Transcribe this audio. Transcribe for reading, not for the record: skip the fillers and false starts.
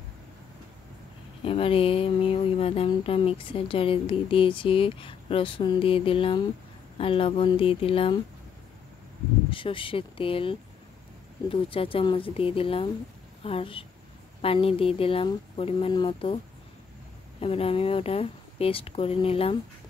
এবারে আমি ওই বাদামটা মিক্সার জারে দিয়ে দিয়েছি, রসুন দিয়ে দিলাম আর লবণ দিয়ে দিলাম, সর্ষের তেল 2 চা চামচ দিয়ে দিলাম আর পানি দিয়ে দিলাম পরিমাণ মতো। এবারে আমি ওটা পেস্ট করে নিলাম।